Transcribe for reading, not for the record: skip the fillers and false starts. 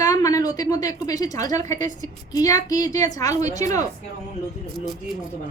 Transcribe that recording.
মানে লতির মধ্যে একটু বেশি ঝাল ঝাল খাইতে গিয়া কি যে ঝাল হয়েছিল। আজকে অমন লতির মতো।